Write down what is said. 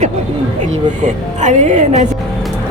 ఈ పెట్టుకో. అది నా.